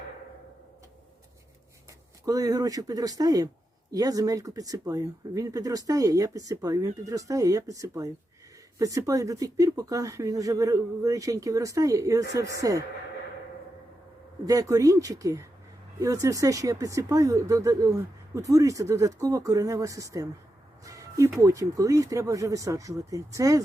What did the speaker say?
Коли огірочок підростає, я земельку підсипаю. Він підростає, я підсипаю. Він підростає, я підсипаю. Підсипаю до тих пір, поки він вже величенький виростає, і оце все, де корінчики, і оце все, що я підсипаю, утворюється додаткова коренева система. І потім, коли їх треба вже висаджувати, це.